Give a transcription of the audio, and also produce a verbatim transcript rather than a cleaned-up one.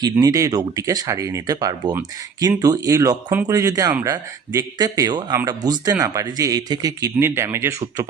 কিডনির এই রোগটিকে সারিয়ে নিতে পারবো। কিন্তু এই লক্ষণগুলি যদি আমরা দেখতে পেয়েও আমরা বুঝতে না পারি যে এই থেকে কিডনির ড্যামেজের সূত্রপাত।